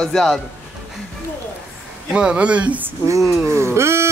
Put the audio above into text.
Rapaziada. Mano, olha isso.